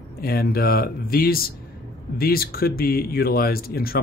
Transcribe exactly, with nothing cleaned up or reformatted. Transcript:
And uh, these, these could be utilized in trauma.